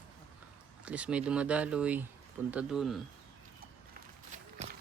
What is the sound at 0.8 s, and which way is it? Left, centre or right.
Speech, centre.